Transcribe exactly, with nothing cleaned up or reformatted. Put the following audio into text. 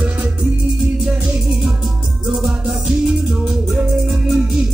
D J, nobody feel no way.